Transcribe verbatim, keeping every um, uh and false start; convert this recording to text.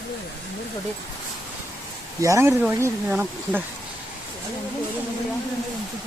இறங்குறதுக்கு வழி இருக்கு. ஆனால்.